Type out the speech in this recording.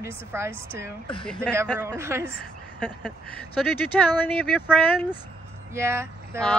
Pretty surprised too. I think everyone was. So did you tell any of your friends? Yeah.